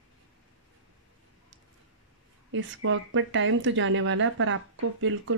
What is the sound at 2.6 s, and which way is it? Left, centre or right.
Speech, right.